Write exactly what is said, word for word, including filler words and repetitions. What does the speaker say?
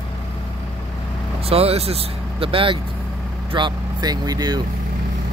So this is the bag drop thing we do.